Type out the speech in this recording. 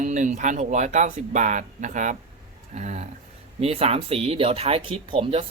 1,690 บาทนะครับ มี 3 สีเดี๋ยวท้ายคลิปผมจะ